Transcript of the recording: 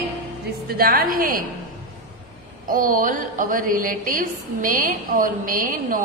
रिश्तेदार हैं। All our relatives may or may not.